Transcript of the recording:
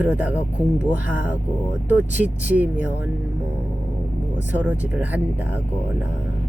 그러다가 공부하고 또 지치면 뭐 서로질을 한다거나.